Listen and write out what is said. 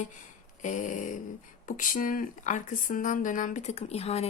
Bu kişinin arkasından dönen bir takım ihanet.